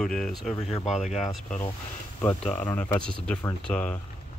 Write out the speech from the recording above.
Is over here by the gas pedal, but I don't know if that's just a different